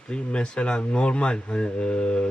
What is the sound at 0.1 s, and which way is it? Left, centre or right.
Speech, left.